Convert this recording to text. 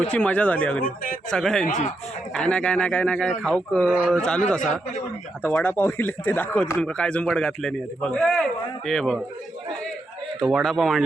ची मजा झाली अगदी सगळ्यांची. काय ना काय ना काय ना काय खाऊक चालूच असा. आता वडापाव इले ते दाखवतो तुमका काय झुंबड घातल्यानी ते बघा. हे बघा, तो वडापाव आणला.